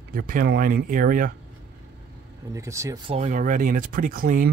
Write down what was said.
your panel lining area. And you can see it flowing already, and it's pretty clean.